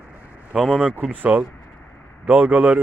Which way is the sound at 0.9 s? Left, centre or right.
Right.